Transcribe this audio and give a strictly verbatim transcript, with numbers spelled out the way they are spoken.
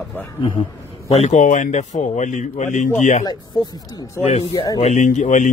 Hapa. Mhm. Walikuwa waende four, wali waliingia Like four fifteen, so yes, waliingia early. Waliingia wali.